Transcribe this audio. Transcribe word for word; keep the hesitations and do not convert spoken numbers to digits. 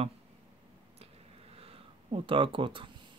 Вот так вот.